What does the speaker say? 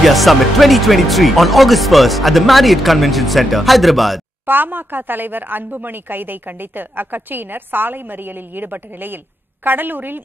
Summit 2023 on August 1st at the Marriott Convention Center, Hyderabad. PMK தலைவர் அன்புமணி கைதை கண்டித்து அக்கட்சியினர் சாலை மறியலில் ஈடுபட்ட நிலையில் கடலூரில்.